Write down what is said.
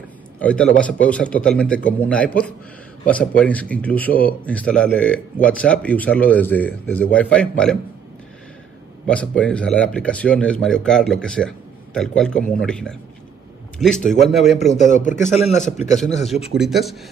Ahorita lo vas a poder usar totalmente como un iPod. Vas a poder incluso instalarle WhatsApp y usarlo desde Wi-Fi, ¿vale? Vas a poder instalar aplicaciones, Mario Kart, lo que sea, tal cual como un original. Listo, igual me habrían preguntado, ¿por qué salen las aplicaciones así oscuritas?